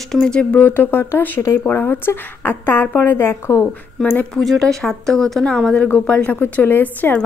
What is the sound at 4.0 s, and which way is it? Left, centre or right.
Speech, left.